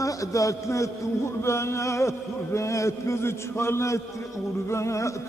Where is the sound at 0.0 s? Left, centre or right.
Left.